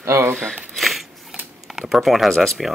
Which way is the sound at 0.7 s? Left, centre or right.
Centre.